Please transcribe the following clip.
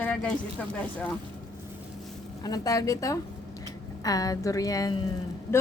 Tara guys, ito guys, oh. Anong tawag dito? Ah, durian.